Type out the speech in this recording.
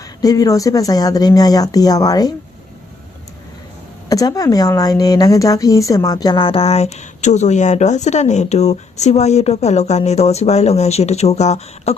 နေပြည်တော်စစ်ဘက်ဆိုင်ရာသတင်းများအရသိရပါသည်။အကြမ်းဖက်မင်းအောင်လှိုင်နဲ့နိုင်ငံခြားခရီးစဉ်မှာပြန်လာတိုင်းကြိုဆိုရန်အတွက်စစ်တပ်နဲ့အတူစီးပွားရေးတွဲဖက်လုပ်ကိုင်နေသောစီးပွားရေးလုပ်ငန်းရှင်တချို့က